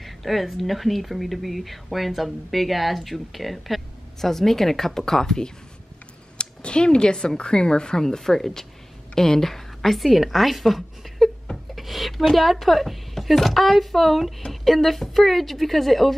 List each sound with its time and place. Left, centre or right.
0.0 s speech: centre
6.3 s speech: left
8.0 s a woman's voice: centre